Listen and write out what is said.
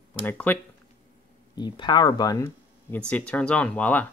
When I click the power button, you can see it turns on, voila.